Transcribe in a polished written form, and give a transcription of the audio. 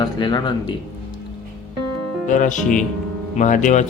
असलेला नंदी. तर अशी महादेवाची.